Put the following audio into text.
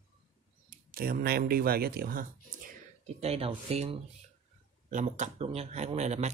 Thì hôm nay em đi vào giới thiệu ha. Cái cây đầu tiên là một cặp luôn nha, hai con này là.